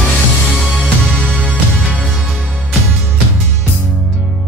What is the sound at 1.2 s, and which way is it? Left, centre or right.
Music, left.